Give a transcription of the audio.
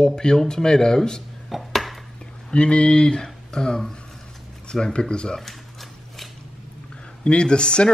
Peeled tomatoes. You need, see if I can pick this up. You need the center.